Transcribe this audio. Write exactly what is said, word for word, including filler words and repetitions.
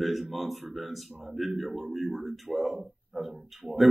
Days a month for Vince when I did go. Where were you working twelve? I was working twelve. They